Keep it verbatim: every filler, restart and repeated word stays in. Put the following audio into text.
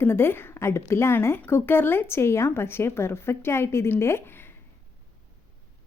അടുപ്പിലാണ്. കുക്കറിൽ ചെയ്യാം, പക്ഷേ പെർഫെക്റ്റ് ആയിട്ട് ഇതിന്റെ.